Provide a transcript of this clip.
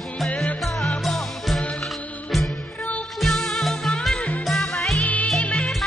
មេតាបងទៅ រូបខ្ញុំក៏មិនថាអ្វីមេ។